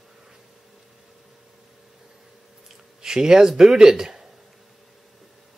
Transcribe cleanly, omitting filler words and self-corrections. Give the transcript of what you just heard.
She has booted.